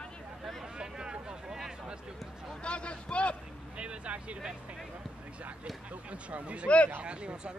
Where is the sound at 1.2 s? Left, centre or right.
Centre.